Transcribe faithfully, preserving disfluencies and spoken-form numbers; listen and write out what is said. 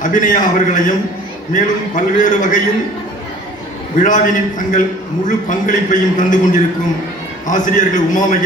அபிநயா அவர்களையும், மேலும் பல்வேறு வகையில் விழாவினில் தங்கள் முழு பங்களிப்பையும் தந்து கொண்டிருக்கும் ஆசிரியர்கள் உமாமகே.